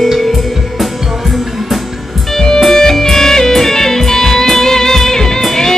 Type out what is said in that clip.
(no speech)